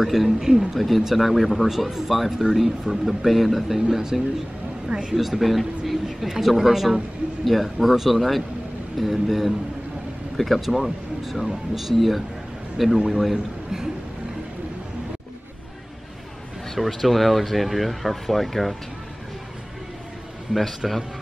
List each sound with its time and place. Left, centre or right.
0.0 s speech: centre
0.4 s speech: centre
0.7 s speech: centre
1.9 s speech: centre
2.4 s speech: centre
2.8 s speech: centre
3.9 s speech: centre
4.8 s speech: right
5.1 s speech: centre
7.4 s speech: centre
16.7 s speech: centre
20.8 s speech: centre